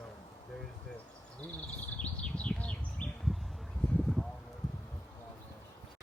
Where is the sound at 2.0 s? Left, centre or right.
Centre.